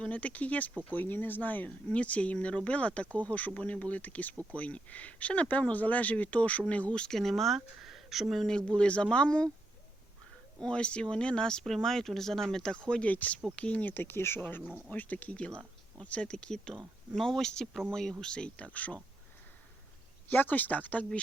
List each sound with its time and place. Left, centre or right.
0.0 s speech: left
10.6 s speech: centre
12.9 s speech: left
14.8 s speech: left
20.3 s speech: left